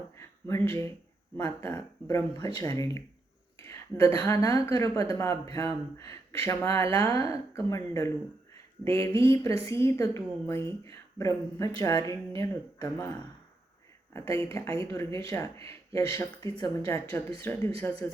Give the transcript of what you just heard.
म्हणजे माता ब्रह्मचारिणी. दधानाकर पद्माभ्याम क्षमालाकमंडलू देवी प्रसीदतु मयि ब्रह्मचारिण्यनुत्तमा. आता इथे आई दुर्गेच्या या शक्तीचं म्हणजे आजच्या दुसऱ्या दिवसाचं.